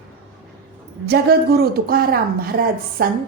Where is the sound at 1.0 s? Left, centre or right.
Right.